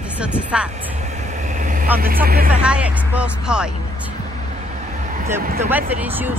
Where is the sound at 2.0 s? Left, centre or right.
Right.